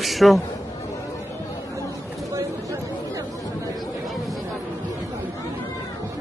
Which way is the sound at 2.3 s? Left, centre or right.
Right.